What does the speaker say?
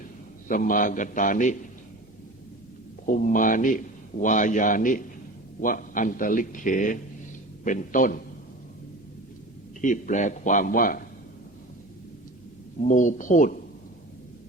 สมากตานิ ภุมมานิวายานิ วะอันตลิกเข เป็นต้น ที่แปลความว่า หมู่พูด